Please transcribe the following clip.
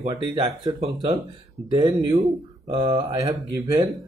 What is accept function? Then you I have given.